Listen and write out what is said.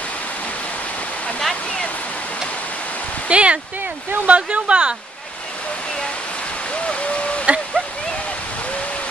I'm not dancing. Dance, dance, Zumba, Zumba.